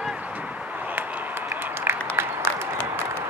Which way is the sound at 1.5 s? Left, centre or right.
Right.